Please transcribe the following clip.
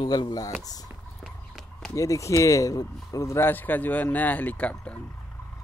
Google blogs. ये देखिए रुद्राक्ष का जो है नया हेलीकॉप्टर।